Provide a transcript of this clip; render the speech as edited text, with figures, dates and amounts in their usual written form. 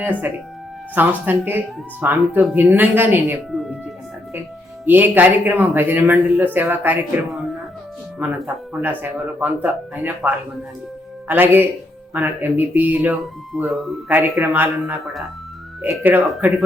సరే సంస్థ అంటే స్వామితో భిన్నంగా నేను ఎప్పుడు ఊహించగలను. అందుకని ఏ కార్యక్రమం భజన మండలిలో సేవా కార్యక్రమం ఉన్నా మనం తప్పకుండా సేవలో కొంత అయినా పాల్గొనాలి. అలాగే మన ఎంబీపీలో కార్యక్రమాలు ఉన్నా కూడా ఎక్కడ ఒక్కటి.